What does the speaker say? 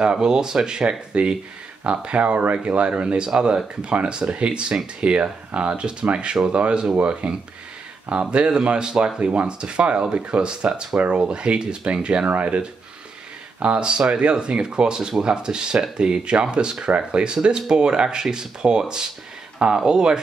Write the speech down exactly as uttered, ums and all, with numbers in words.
Uh, we'll also check the uh, power regulator and these other components that are heat sinked here, uh, just to make sure those are working. Uh, they're the most likely ones to fail because that's where all the heat is being generated. Uh, so the other thing, of course, is we'll have to set the jumpers correctly. So this board actually supports uh, all the way